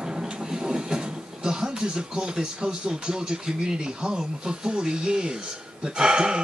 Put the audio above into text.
The Hunters have called this coastal Georgia community home for 40 years, but today